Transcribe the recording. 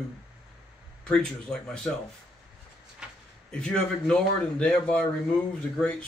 Preachers like myself. If you have ignored and thereby removed the great